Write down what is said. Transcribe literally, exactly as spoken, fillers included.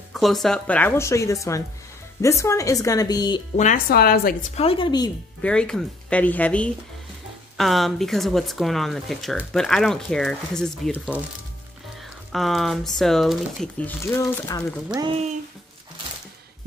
Close up, but I will show you this one. This one is gonna be, when I saw it, I was like, it's probably gonna be very confetti heavy um, because of what's going on in the picture, but I don't care because it's beautiful. Um, so let me take these drills out of the way.